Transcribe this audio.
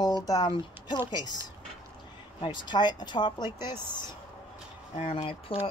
Old pillowcase. I just tie it in the top like this, and I put